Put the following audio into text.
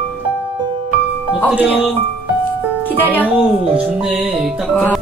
엎드려. 기다려. 오, 좋네. 딱.